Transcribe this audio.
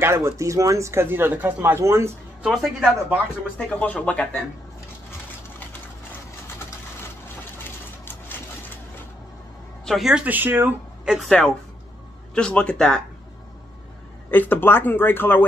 Got it with these ones because these are the customized ones. So let's take these out of the box and let's take a closer look at them. So here's the shoe itself. Just look at that. It's the black and gray colorway.